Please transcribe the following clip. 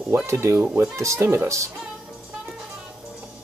What to do with the stimulus.